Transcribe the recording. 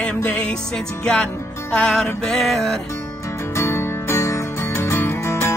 Damn day since you gotten out of bed.